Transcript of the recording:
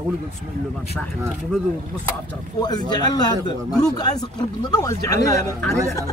Weligood isma iloobaan, saaxiibtinimadoodu ma soo abjaro. Waa isjecelnahay hadda, groupka aan is qarbadno dhan waa isjecelnahay. Aniga.